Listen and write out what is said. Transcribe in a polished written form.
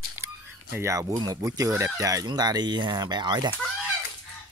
Bây giờ một buổi trưa đẹp trời chúng ta đi bẻ ổi đây.